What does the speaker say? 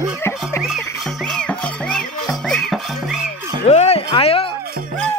ओइ आयो।